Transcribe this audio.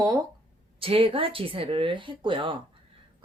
제가 지세를 했고요.